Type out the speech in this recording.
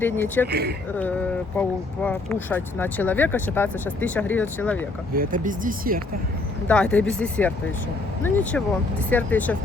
Средний чек покушать на человека считается сейчас 1000 гривен человека. И это без десерта. Да, это и без десерта еще. Ну ничего, десерты еще.